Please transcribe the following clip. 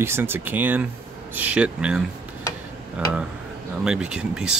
Cents a can? Shit, man. I may be getting me